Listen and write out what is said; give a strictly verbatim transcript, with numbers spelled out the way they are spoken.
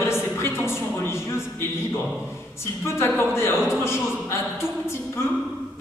Ses prétentions religieuses est libre. S'il peut accorder à autre chose un tout petit peu.